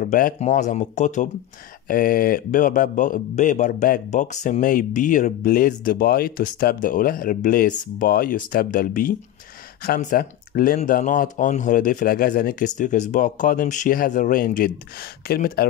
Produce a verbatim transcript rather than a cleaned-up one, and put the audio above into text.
Paperback معظم الكتب paperback paperback books may be replaced by تستبدل، أولى replace by يستبدل ب. خمسة، ليندا نقط on holiday في الأجازة next week الأسبوع القادم. She has arranged كلمة.